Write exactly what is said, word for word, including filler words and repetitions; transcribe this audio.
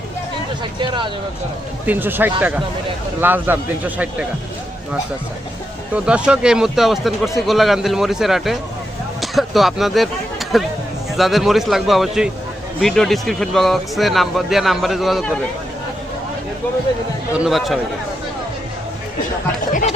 তিনশো ষাট টাকা লাস্ট দাম, তিনশো ষাট টাকা। আচ্ছা আচ্ছা। তো দর্শক, এই মুহূর্তে অবস্থান করছি গোলাকান্দাইল মরিচের হাটে। তো আপনাদের যাদের মরিচ লাগবে অবশ্যই ভিডিও ডিসক্রিপশন বক্সে নাম্বার দেওয়া নাম্বারে যোগাযোগ করবেন। ধন্যবাদ সবাইকে।